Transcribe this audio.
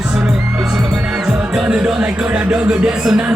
더 늘어날 거라도 그래서 난.